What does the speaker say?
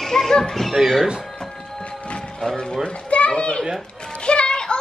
Is that yours? Hoverboard? Daddy, Both of you? Can I